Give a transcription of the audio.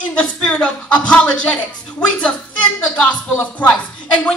In the spirit of apologetics. We defend the gospel of Christ. And when